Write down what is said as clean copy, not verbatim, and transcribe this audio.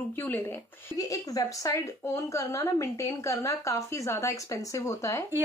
क्यों ले रहे हैं? क्योंकि एक वेबसाइट ओन करना ना, मेंटेन करना काफी ज्यादा एक्सपेंसिव होता है।